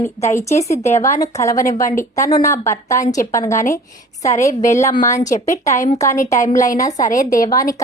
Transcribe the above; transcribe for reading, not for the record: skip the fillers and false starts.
దయచేసి దేవాను కలవనివ్వండి, తను నా భర్త అని చెప్పనగానే సరే వెళ్ళమ్మా అని చెప్పి టైం కాని టైంలో అయినా సరే దేవాని.